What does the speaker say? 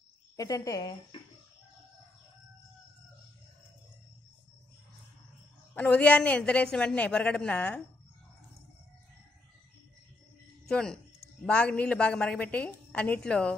ఏంటంటే మనం ఉదయాన్నే నిద్రలేసిన వెంటనే పరగడుపున చూడండి, బాగా నీళ్ళు బాగా మరగబెట్టి ఆ నీటిలో.